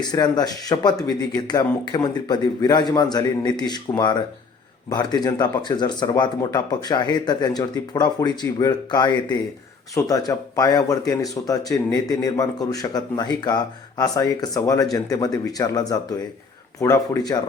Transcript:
तिसऱ्यांदा शपथविधी घेतला, मुख्यमंत्रीपदी विराजमान झाले नितीश कुमार. भारतीय जनता पक्ष जर सर्वात मोठा पक्ष आहे तर त्यांच्यावरती फोडाफोडीची वेळ का येते? स्वतःच्या पायावरती आणि स्वतःचे नेते निर्माण करू शकत नाही का, असा एक सवाल जनतेमध्ये विचारला जातोय. फोडाफोडीच्या.